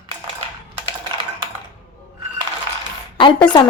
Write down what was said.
അല്പസമയം.